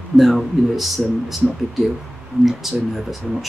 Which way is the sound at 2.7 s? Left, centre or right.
Centre.